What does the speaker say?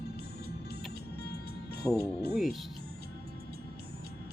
โอ้ย